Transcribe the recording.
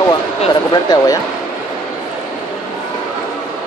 Agua, para comprarte agua, ¿ya?